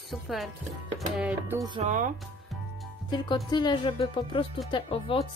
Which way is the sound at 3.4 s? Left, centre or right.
Centre.